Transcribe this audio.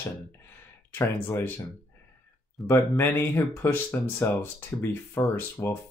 Translation. But many who push themselves to be first will